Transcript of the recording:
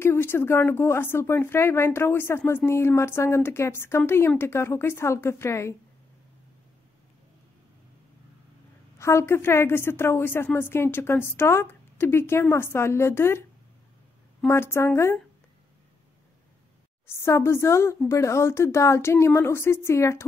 ہیٚکِو وٕچھِتھ گنٛڈٕ گوٚو اَصٕل پٲٹھۍ فرٛاے۔ وۄنۍ ترٛاوو أسۍ اَتھ منٛز نیٖلۍ مرژٕوانٛگن تہٕ کیپسِکم تہٕ یِم تہِ کَرہوکھ أسۍ ہلکہٕ فرٛاے۔ ہلکہٕ فرٛاے گٔژھِتھ ترٛاوو أسۍ اَتھ منٛز کینٛہہ چِکن سٹاک تہٕ بیٚیہِ کینٛہہ مسالہٕ، لیٚدٕر، مرژٕوانٛگن، سبٕز ٲلہٕ، بٕڈٕ ٲلہٕ تہٕ دالچیٖن۔ یِمن اوس اَسہِ ژیٹھ۔